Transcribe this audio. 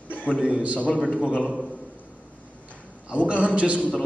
కొన్ని సభలు పెట్టుకోగలం. అవగాహన చేసుకున్న తర్వాత.